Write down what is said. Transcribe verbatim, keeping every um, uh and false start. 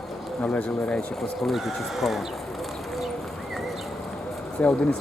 Належали Речі Посполитій частково. Це один із